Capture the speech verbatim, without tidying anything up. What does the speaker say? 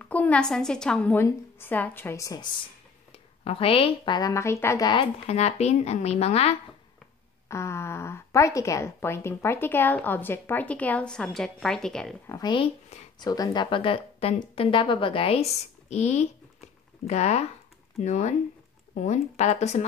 Kung nasan si Changmun sa choices. Okay? Para makita agad, hanapin ang may mga uh, particle. Pointing particle, object particle, subject particle. Okay? So, tanda pa, tanda pa ba guys? I, ga, nun, un. Para to sa mga